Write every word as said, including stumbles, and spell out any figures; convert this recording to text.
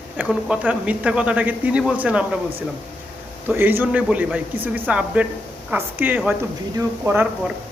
এখন কথা মিথ্যা কথাটাকে তিনি বলছেন, আমরা বলছিলাম। তো এই জন্যই বলি ভাই, কিছু কিছু আপডেট আজকে হয়তো ভিডিও করার পর।